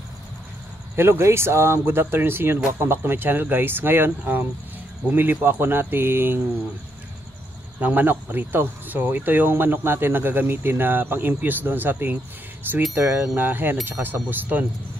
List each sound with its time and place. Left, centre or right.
0.9 s speech: right
7.8 s speech: right